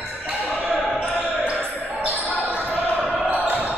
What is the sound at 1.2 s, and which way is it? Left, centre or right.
Basketball bounce, right.